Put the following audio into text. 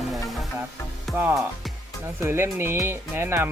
เงินนะครับ ก็หนังสือเล่มนี้แนะนำ